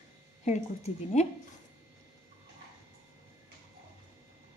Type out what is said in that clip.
ಹೇಳ್ಕೊಡ್ತಿದ್ದೀನಿ.